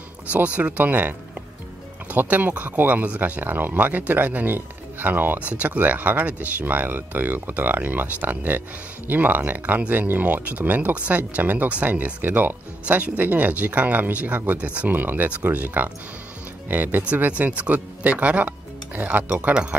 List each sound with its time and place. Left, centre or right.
0.3 s speech: right
2.1 s speech: right